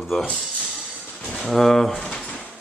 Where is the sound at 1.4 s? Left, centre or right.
Centre.